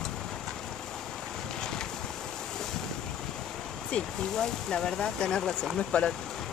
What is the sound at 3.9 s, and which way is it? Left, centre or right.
Speech, left.